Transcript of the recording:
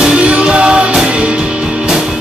Do you love me?